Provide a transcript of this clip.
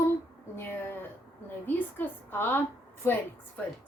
Не Віскас, а Фелікс. Фелікс.